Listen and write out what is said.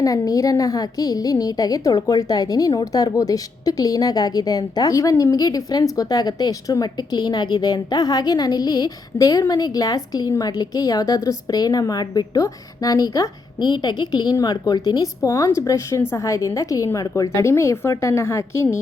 ನಾನು ನೀರನ್ನು ಹಾಕಿ ಇಲ್ಲಿ ನೀಟಾಗಿ ತೊಳ್ಕೊಳ್ತಾ ಇದ್ದೀನಿ. ನೋಡ್ತಾ ಇರ್ಬೋದು ಎಷ್ಟು ಕ್ಲೀನಾಗಿ ಆಗಿದೆ ಅಂತ. ಈವನ್ ನಿಮಗೆ ಡಿಫ್ರೆನ್ಸ್ ಗೊತ್ತಾಗುತ್ತೆ ಎಷ್ಟು ಮಟ್ಟಿಗೆ ಕ್ಲೀನ್ ಆಗಿದೆ ಅಂತ. ಹಾಗೆ ನಾನಿಲ್ಲಿ ದೇವ್ರ ಮನೆ ಗ್ಲಾಸ್ ಕ್ಲೀನ್ ಮಾಡಲಿಕ್ಕೆ ಯಾವುದಾದ್ರೂ ಸ್ಪ್ರೇನ ಮಾಡಿಬಿಟ್ಟು ನಾನೀಗ ನೀಟಾಗಿ ಕ್ಲೀನ್ ಮಾಡ್ಕೊಳ್ತೀನಿ. ಸ್ಪಾಂಜ್ ಬ್ರಷಿನ ಸಹಾಯದಿಂದ ಕ್ಲೀನ್ ಮಾಡ್ಕೊಳ್ತೀನಿ. ಕಡಿಮೆ ಎಫರ್ಟನ್ನು ಹಾಕಿ.